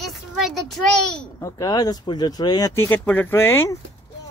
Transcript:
This is for the train. Okay, that's for the train. A ticket for the train?